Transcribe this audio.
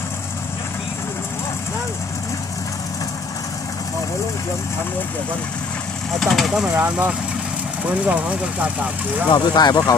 นั่ง เอาไปลงสวนทำลงเกี่ยวกัน เอาตั้งไว้ธรรมดาบ่ เหมือนกับของสังกาตากกู รอบสุดท้ายบ่เข้า